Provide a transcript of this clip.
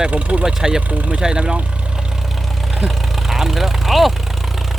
ผมพูดว่าชัยภูมิไม่ใช่นะพี่น้อง ถามกันแล้ว เอา